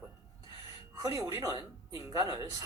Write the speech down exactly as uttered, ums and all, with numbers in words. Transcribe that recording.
흔히 우리는 인간을